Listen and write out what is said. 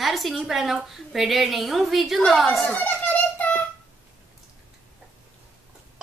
O sininho para não perder nenhum vídeo nosso.